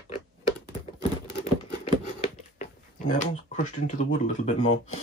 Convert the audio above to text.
Yeah, that one's crushed into the wood a little bit more.